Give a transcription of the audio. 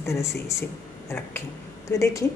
तरह से इसे रखें। तो देखिए।